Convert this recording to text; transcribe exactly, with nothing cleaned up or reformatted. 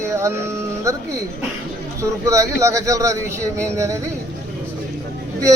అందరికీ చురుకు తాగి లగచర్ల విషయం ఏంది అనేది.